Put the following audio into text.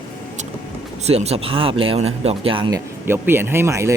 เสื่อมสภาพแล้วนะ ดอกยางเนี่ยเดี๋ยวเปลี่ยนให้ใหม่เลย